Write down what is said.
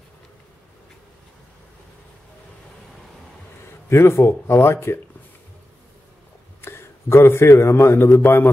Beautiful, I like it. Got a feeling I might end up buying my.